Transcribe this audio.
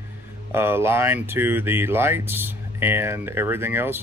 Line to the lights, and everything else.